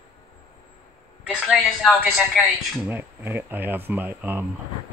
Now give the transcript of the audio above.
Display is now disengaged. I have my